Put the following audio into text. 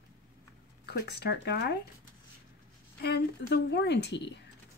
Quick start guide, and the warranty.